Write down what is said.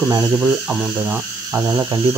Manageable amount தான். அதனால் கண்டிப்பாக.